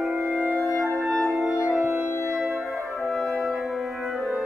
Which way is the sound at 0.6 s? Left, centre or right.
Centre.